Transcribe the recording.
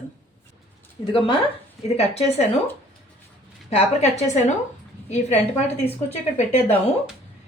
ఇదిగమ్మా, ఇది కట్ చేశాను, paper cut చేశాను. ఈ ఫ్రంట్ పార్ట్ తీసుకొచ్చి ఇక్కడ పెట్టేద్దాము.